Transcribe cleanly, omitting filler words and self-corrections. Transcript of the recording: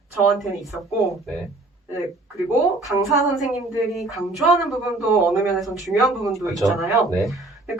저한테는 있었고, 네. 네, 그리고 강사 선생님들이 강조하는 부분도 어느 면에선 중요한 부분도 그쵸. 있잖아요. 네. 근데